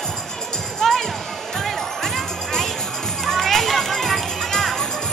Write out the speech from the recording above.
Cógelo, cógelo, ¿vale? Ahí. Cógelo con tranquilidad.